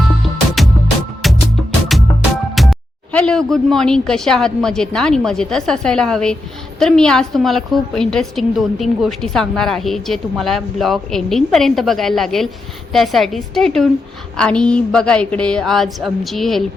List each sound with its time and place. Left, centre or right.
1.2 s music: centre
1.9 s a woman's voice: centre